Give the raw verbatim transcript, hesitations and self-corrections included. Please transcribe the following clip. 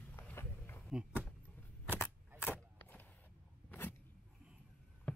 Hmm.